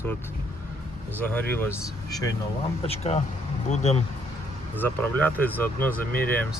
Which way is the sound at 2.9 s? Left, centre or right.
Left.